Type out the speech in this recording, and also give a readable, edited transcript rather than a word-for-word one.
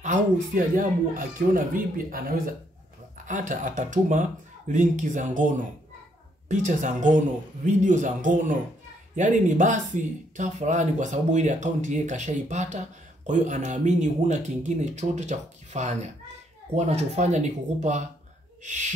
Au si ajabu akiona vipi, anaweza hata akatuma linki za ngono, picha za ngono, video za ngono. Yaani ni basi tafrani, kwa sababu ile akaunti yeye kashaipata, kwa hiyo anaamini huna kingine chote cha kukifanya. Kwa anachofanya ni kukupa.